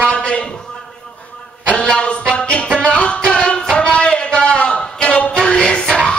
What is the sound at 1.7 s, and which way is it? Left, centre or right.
Speech, centre.